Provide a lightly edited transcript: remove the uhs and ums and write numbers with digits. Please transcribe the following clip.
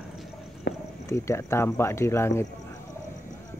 Tidak tampak di langit.